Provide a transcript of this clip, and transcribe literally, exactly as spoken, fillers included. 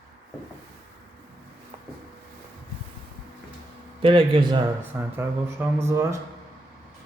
Belə gözəl sanitar qovşağımız var.